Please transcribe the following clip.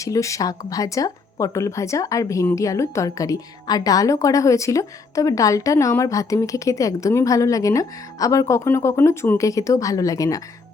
ছিল শাক ভাজা, পটল ভাজা আর ভেন্ডি আলুর তরকারি। আর ডালও করা হয়েছিল, তবে ডালটা না আমার ভাতে মেখে খেতে একদমই ভালো লাগে না, আবার কখনো কখনো চুমকে খেতেও ভালো লাগে না।